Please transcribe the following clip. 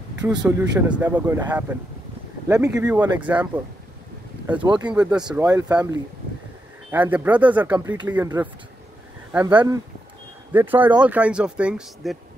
True solution is never going to happen. Let me give you one example. I was working with this royal family, and the brothers are completely in rift. And when they tried all kinds of things, they